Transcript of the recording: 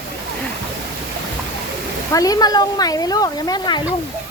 มาลิสมาลงใหม่ไหมลูกยังแม่ถ่ายลูก